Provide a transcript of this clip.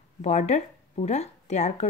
Border पूरा तैयार कर।